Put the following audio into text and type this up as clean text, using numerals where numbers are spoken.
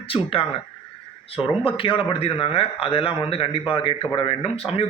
விட்டாங்க. ஸோ ரொம்ப கேவலப்படுத்தியிருந்தாங்க. அதெல்லாம் வந்து கண்டிப்பாக கேட்கப்பட வேண்டும். சம்யுக்தா.